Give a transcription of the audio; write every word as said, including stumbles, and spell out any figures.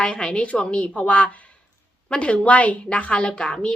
ให้ในช่วงนี้ เพราะว่า มันถึงไวนะคะ แล้วก็มี